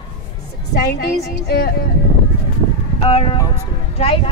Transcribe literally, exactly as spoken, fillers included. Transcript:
Scientists uh, are try.